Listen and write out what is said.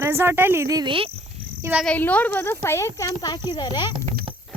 ರೆಸಾರ್ಟಲ್ಲಿ ಇದ್ದೀವಿ. ಇವಾಗ ಇಲ್ಲಿ ನೋಡ್ಬೋದು, ಫೈರ್ ಕ್ಯಾಂಪ್ ಹಾಕಿದ್ದಾರೆ.